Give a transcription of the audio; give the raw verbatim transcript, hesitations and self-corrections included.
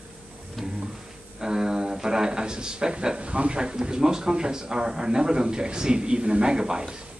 Mm-hmm. Uh, but I, I suspect that a contract, because most contracts are, are never going to exceed even a megabyte.